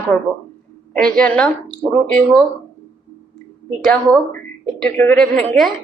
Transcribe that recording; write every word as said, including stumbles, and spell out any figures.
করব। এই জন্য রুটি হোক, পিঠা হোক, একটু একটু করে ভেঙে।